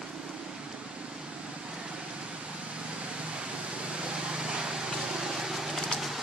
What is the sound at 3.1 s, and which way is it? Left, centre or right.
Vehicle, right.